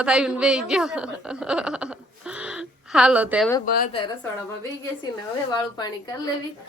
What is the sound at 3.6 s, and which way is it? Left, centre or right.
Speech, left.